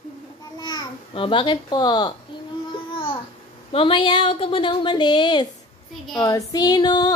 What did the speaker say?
Teka lang. Oh, bakit po? Sino mo? Mamaya, huwag ka muna umalis. Sige. Oh, sino